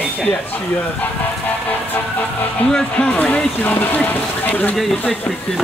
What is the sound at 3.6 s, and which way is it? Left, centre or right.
Speech, left.